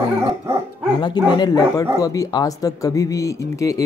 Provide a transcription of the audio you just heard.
हालांकि मैंने लेपर्ड को अभी आज तक कभी भी इनके